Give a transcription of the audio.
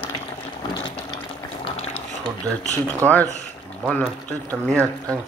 So that's it, guys. Bon appetit, mia. Thanks.